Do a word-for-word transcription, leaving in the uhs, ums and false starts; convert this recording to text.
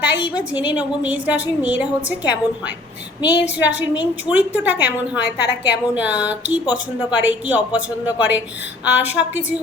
তাই এবার জেনে নেবো মেষ রাশির মেয়েরা হচ্ছে কেমন হয়, মেষ রাশির মেন চরিত্রটা কেমন হয়, তারা কেমন, কি পছন্দ করে, কি অপছন্দ করে, সব কিছু।